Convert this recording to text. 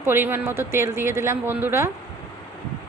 পরিমাণ মতো তেল দিয়ে দিলাম বন্ধুরা।